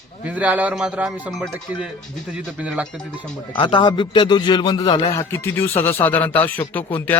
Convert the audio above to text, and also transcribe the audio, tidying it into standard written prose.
पिंजरे आल्यावर मात्र आम्ही 100% जिथं जिथं पिंजरे लागतात तिथे 100%. आता हा बिबट्या जो जेलबंद झालाय, हा किती दिवसाचा साधारणतः असू शकतो? कोणत्या?